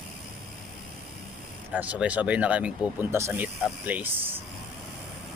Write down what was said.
Sabay-sabay na kaming pupunta sa meet up place.